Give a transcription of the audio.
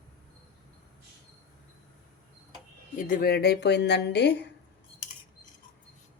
ఇది వేడైపోయిందండి.